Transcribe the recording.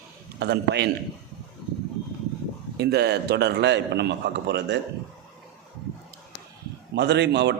அதன் பயன் இந்த தொடரில் இப்போ நம்ம பார்க்க போகிறது. மதுரை மாவட்டம்.